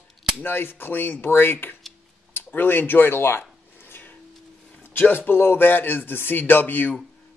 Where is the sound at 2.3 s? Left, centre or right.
Left.